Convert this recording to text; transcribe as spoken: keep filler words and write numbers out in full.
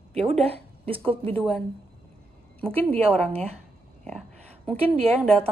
Ya udah, this could be the one. Mungkin dia orangnya ya, mungkin dia yang datang.